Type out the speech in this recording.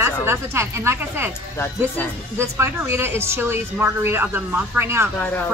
That's a 10. And like I said, this is the Spiderita is Chili's margarita of the month right now.